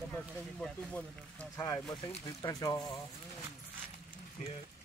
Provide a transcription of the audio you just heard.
Muaj xeeb muaj tub muaj ntxhais muaj xeeb ntxwv tag nrho.